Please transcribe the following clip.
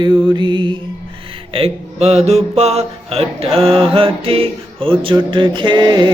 উড়ি। এক পা দুপা হাঁটাহাঁটি, হোঁচট খেয়ে।